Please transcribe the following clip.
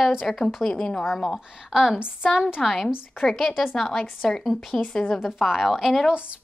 Those are completely normal. Sometimes Cricut does not like certain pieces of the file and it'll